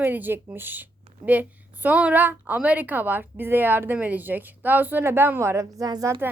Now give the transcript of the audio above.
Edecekmiş. Ve sonra Amerika var, bize yardım edecek. Daha sonra ben varım. Sen zaten.